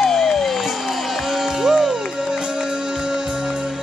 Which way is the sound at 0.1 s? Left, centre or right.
Centre.